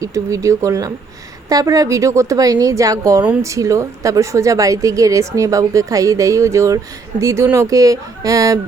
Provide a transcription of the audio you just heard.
একটু ভিডিও করলাম। তারপরে আর ভিডিও করতে পারিনি, যা গরম ছিল। তারপর সোজা বাড়িতে গিয়ে রেস্ট নিয়ে বাবুকে খাইয়ে দেয়। ওই যে ওর দিদুন ওকে।